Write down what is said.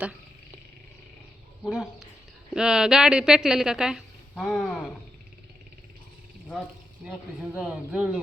कुठं? गाडी पेटलेली का काय? हां, रात जळलं.